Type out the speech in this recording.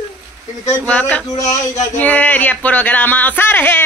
इनके जुड़ा आएगा। ये प्रोग्राम असर है।